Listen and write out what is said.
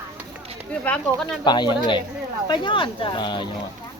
คือปลาโกก็นั่น ปลาหยังเอ่ย ปลาย่อนจ้ะ ปลาย่อน